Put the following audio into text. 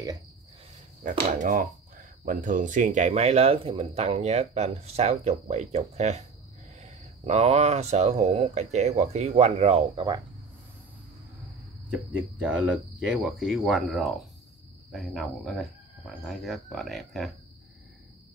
Rất là ngon. Mình thường xuyên chạy máy lớn thì mình tăng nhớt lên 60 70 ha. Nó sở hữu một cái chế hòa khí quanh rồ các bạn. Chụp giật trợ lực chế hòa khí quanh rồ. Đây nòng nó đây, các bạn thấy rất là đẹp ha.